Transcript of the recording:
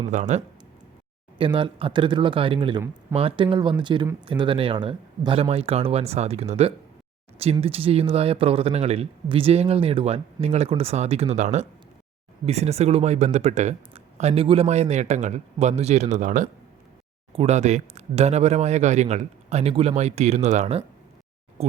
എന്നാൽ അത്തരത്തിലുള്ള കാര്യങ്ങളിലും മാറ്റങ്ങൾ വന്നു ചേരും എന്ന് തന്നെയാണ് ഫലമായി കാണുവാൻ സാധിക്കുന്നത്. ചിന്തിച്ച് ചെയ്യുന്നതായ പ്രവർത്തനങ്ങളിൽ വിജയങ്ങൾ നേടുവാൻ നിങ്ങളെക്കൊണ്ട് സാധിക്കുന്നതാണ്. ബിസിനസ്സുകളുമായി ബന്ധപ്പെട്ട് അനുകൂലമായ നേട്ടങ്ങൾ വന്നു ചേരുന്നതാണ്. കൂടാതെ ധനപരമായ കാര്യങ്ങൾ അനുകൂലമായി തീരുന്നതാണ്.